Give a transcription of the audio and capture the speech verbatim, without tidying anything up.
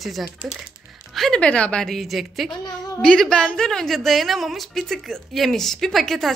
Açacaktık. Hani beraber yiyecektik? Biri benden önce dayanamamış, bir tık yemiş. Bir paket.